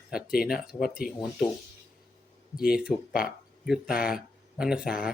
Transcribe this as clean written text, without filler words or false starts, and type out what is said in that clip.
saccena suvatthi hotu. Ye suppayuttā manasā